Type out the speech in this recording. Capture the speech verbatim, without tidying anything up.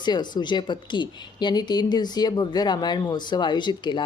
सुजय पत्की यांनी तीन दिवसीय भव्य रामायण महोत्सव आयोजित केला.